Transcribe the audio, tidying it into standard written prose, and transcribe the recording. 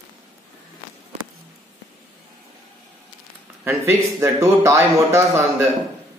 And fix the two toy motors on the